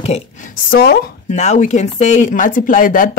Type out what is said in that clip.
Okay, so now we can say multiply that.